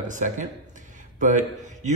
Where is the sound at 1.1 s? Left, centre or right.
Right.